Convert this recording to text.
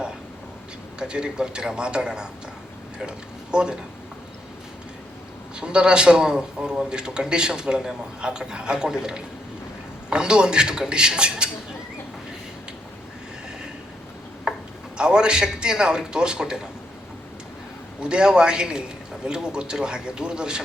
ಕಚೇರಿಗೆ ಬರ್ತೀರಾ, ಮಾತಾಡೋಣ ಅಂತ ಹೇಳಿದ್ರು. ಹೋದೆ ನಾನು. ಸುಂದರರಾಜ್ ಸರ್ ಅವರು ಒಂದಿಷ್ಟು ಕಂಡೀಷನ್ಸ್ಗಳನ್ನೇನೋ ಹಾಕೊಂಡಿದ್ರಲ್ಲ, ನಂದು ಒಂದಿಷ್ಟು ಕಂಡೀಷನ್ಸ್ ಇತ್ತು. ಅವರ ಶಕ್ತಿಯನ್ನು ಅವ್ರಿಗೆ ತೋರಿಸ್ಕೊಟ್ಟೆ ನಾನು. ಉದಯವಾಹಿನಿ ನಮ್ಮೆಲ್ರಿಗೂ ಗೊತ್ತಿರೋ ಹಾಗೆ ದೂರದರ್ಶನ.